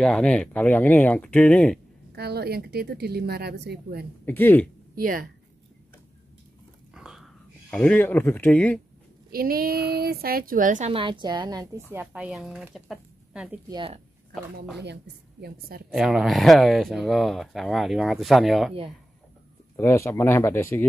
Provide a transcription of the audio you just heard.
Ya nih, kalau yang ini yang gede nih. Kalau yang gede itu di 500 ribuan. Iki? Iya. Kalau ini lebih gede iki? Ini saya jual sama aja, nanti siapa yang cepet nanti dia kalau mau milih yang besar. Yang ya, sama 500-an ya. Iya. Terus apa nih, Mbak Desi?